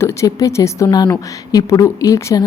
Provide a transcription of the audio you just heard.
చెప్పే చేస్తున్నాను. ఇప్పుడు ఈ క్షణం.